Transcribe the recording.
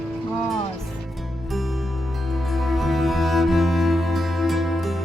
બસ.